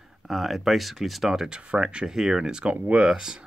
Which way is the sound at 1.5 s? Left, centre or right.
Centre.